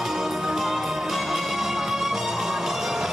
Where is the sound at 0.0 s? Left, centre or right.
Centre.